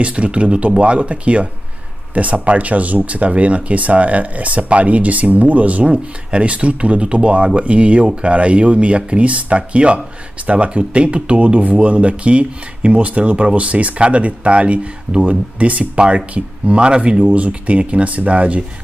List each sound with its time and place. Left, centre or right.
0.0 s speech: right